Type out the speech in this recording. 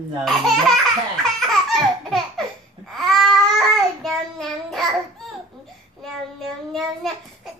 No, no, no, no, no, no, no.